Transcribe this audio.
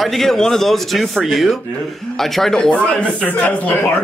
To get one of those too for you. I tried to order. Mr. Tesla.